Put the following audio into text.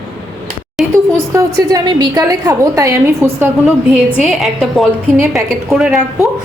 যেহেতু ফুচকা হচ্ছে যে আমি বিকালে খাবো, তাই আমি ফুচকাগুলো ভেজে একটা পলিথিনে প্যাকেট করে রাখবো।